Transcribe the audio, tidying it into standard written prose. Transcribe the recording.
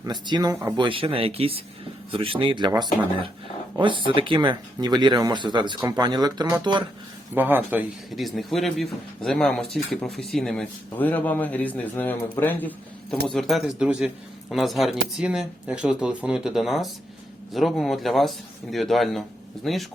На стіну або ще на якийсь зручний для вас манер. Ось за такими нівелірами можете звертатися в компанію Електромотор. Багато їх різних виробів. Займаємось тільки професійними виробами різних знайомих брендів. Тому звертайтесь, друзі, у нас гарні ціни. Якщо ви телефонуєте до нас, зробимо для вас індивідуальну знижку.